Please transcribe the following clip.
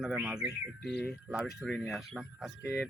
আপনাদের মাঝে একটি লাভ স্টোরি নিয়ে আসলাম। আজকের।